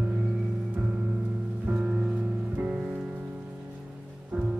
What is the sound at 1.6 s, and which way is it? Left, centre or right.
Music, right.